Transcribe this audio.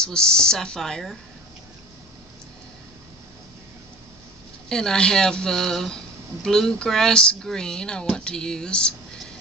Was sapphire. And I have bluegrass green I want to use.